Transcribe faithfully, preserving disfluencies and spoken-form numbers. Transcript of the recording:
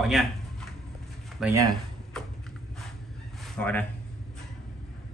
Gọi nha. Đây nha. Gọi này.